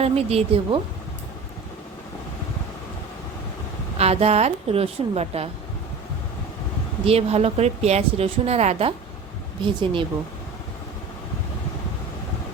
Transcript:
আমি দিয়ে দেব আদা আর রসুন বাটা। দিয়ে ভালো করে পেঁয়াজ, রসুন আর আদা ভেজে নেব।